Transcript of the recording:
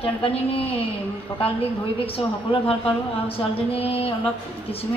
তেল পানী নি কঁকাল বিষ, ভৰি বিষ চব সকলোৱে ভাল পালোঁ আৰু ছোৱালীজনী অলপ কিছুমান।